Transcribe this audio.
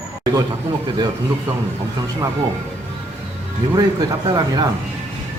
이거 자꾸 먹게 돼요. 중독성 엄청 심하고 이 후레이크의 짭짤함이랑.